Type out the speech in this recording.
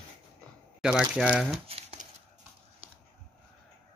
करा के आया है।